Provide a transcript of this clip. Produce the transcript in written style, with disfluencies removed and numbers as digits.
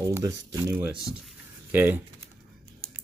Oldest to newest. Okay.